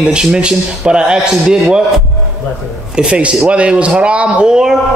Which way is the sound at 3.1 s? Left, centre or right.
Right.